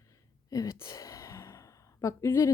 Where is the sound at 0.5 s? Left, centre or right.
Left.